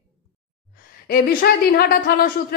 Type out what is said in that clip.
এ বিষয়ে দিনহাটা থানা সূত্রে।